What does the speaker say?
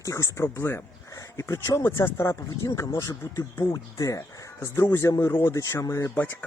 Якихось проблем. І причому ця стара поведінка може бути будь-де: з друзями, родичами, батьками.